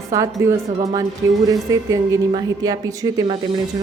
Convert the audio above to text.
7 દિવસ હવામાન કેવું રહેશે તે અંગેની માહિતી આપી છે. તેમાં તેમણે જણાવ્યું.